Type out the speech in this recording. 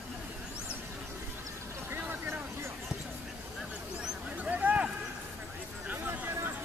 Quem é o lateral aqui, ó?